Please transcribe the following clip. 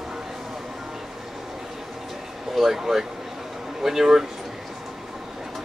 Or like when you were.